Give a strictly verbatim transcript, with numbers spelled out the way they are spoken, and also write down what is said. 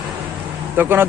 তো কোনো।